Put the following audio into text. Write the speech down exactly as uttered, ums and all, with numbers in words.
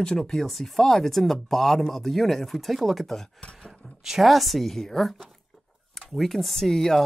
Original P L C five, it's in the bottom of the unit. And if we take a look at the chassis here, we can see uh,